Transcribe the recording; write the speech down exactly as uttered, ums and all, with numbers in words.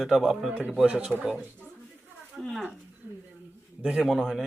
এটা আপনার থেকে বয়সে ছোট? না। দেখে মনে হয় না।